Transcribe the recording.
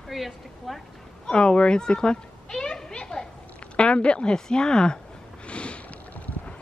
Where he has to collect. Oh, where he has to collect? And bitless. And bitless, yeah.